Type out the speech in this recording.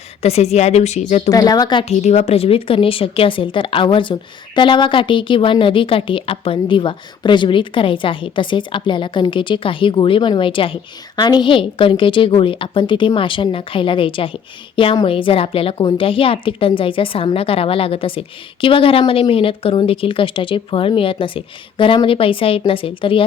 तसेच या दिवशी जर तलावाकाठी दिवा प्रज्वलित करणे शक्य असेल तर आवर्जून तलावाकाठी किंवा नदीकाठी आपण दिवा प्रज्वलित करायचा आहे. तसेच आपल्याला कणकेचे काही गोळे बनवायचे आहे आणि हे कणकेचे गोळे आपण तिथे माशांना खायला द्यायचे आहे. यामुळे जर आपल्याला कोणत्याही आर्थिक टंचाईचा सामना करावा लागत असेल किंवा घरामध्ये मेहनत करून देखील कष्टाचे फळ मिळत नसेल, घरामध्ये पैसा येत नसेल तर या